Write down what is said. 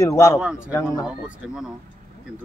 Warok. Ang saimano, abo saimano. Kintu.